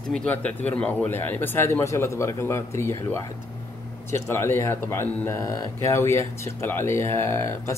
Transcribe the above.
600 واط تعتبر معقولة يعني، بس هذه ما شاء الله تبارك الله تريح الواحد. تشغل عليها طبعا كاوية، تشغل عليها.